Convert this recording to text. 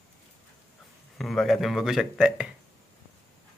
बघा, तुम्ही बघू शकताय.